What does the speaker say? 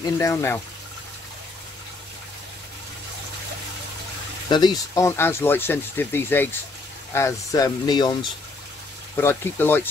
Down now. Now these aren't as light sensitive, these eggs, as neons, but I'd keep the lights